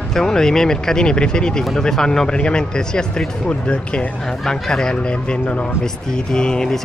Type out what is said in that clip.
È uno dei miei mercatini preferiti, dove fanno praticamente sia street food che bancarelle, vendono vestiti.